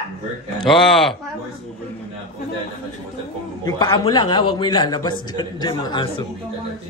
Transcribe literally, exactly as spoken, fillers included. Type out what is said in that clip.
Work, Oh! Voice over muna ako dahil nakalimutan kong gumawa. Yung paa mo lang ha, huwag mo ilalabas dyan, dyan mga aso. Uwi kagabi.